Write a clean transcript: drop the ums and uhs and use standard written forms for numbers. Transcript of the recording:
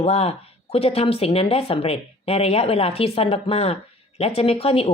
ว่าคุณจะทำสิ่งนั้นได้สำเร็จในระยะเวลาที่สั้นมากๆ และจะไม่ค่อยมี